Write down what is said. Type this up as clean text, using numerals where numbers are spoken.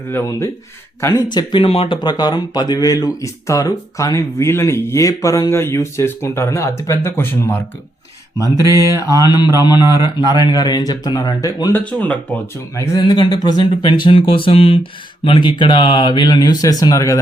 ఉంది. కానీ చెప్పిన మాట ప్రకారం 10,000 ఇస్తారు. కానీ వీళ్ళని ఏ పరంగా యూజ్ చేసుకుంటారని అతిపెద్ద క్వశ్చన్ మార్క్. మంత్రి ఆనం రామనారాయణ గారు ఏం చెప్తున్నారంటే ఉండొచ్చు, ఉండకపోవచ్చు మ్యాక్సిమం. ఎందుకంటే ప్రజెంట్ పెన్షన్ కోసం మనకి ఇక్కడ వీళ్ళని యూజ్ చేస్తున్నారు కదా.